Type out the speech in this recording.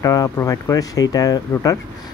Provide করে সেইটা রোটার।